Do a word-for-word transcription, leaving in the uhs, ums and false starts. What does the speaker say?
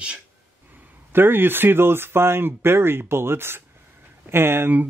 There you see those fine berry bullets, and